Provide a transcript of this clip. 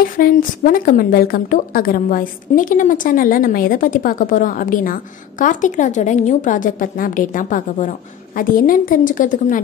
Friends, வணக்கம் and welcome to Agaram voice. இன்றைக்கி நம்ம சேனலில் நம்ம எதை பற்றி பார்க்க போகிறோம் அப்படின்னா, கார்த்திக் ராஜோட நியூ ப்ராஜெக்ட் பற்றின அப்டேட் தான் பார்க்க போகிறோம். அது என்னன்னு தெரிஞ்சுக்கிறதுக்கு முன்னாடி